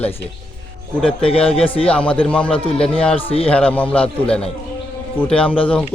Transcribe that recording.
লাইছে। কোর্টের থেকে গেছি, আমাদের মামলা তুলে নিয়ে আসছি, হেরা মামলা তুলে নাই। কোর্টে আমরা যখন